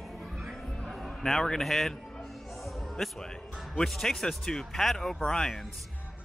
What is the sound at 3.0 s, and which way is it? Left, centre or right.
Speech, centre.